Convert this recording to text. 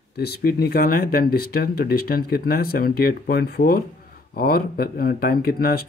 तो स्पीड निकालना है, then distance, तो डिस्टेंस कितना है 78.4 और टाइम कितना है?